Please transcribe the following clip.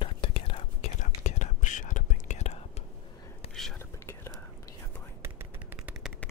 Start to get up, get up, get up, shut up and get up. Shut up and get up. Yeah, boy.